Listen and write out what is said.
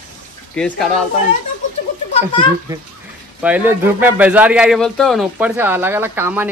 Case काट डालता हूँ। पहले धूप में बाजार आ रही बोलते हो, ऊपर से अलग अलग काम।